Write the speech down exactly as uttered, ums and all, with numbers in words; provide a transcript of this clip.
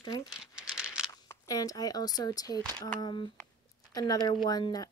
Strength. And I also take um, another one that's